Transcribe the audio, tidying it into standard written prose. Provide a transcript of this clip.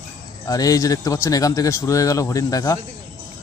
আর এই যে দেখতে পাচ্ছেন এখান থেকে শুরু হয়ে গেল হরিণ দেখা।